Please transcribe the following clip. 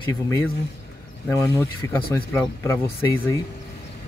Mesmo, né? Umas notificações para vocês aí.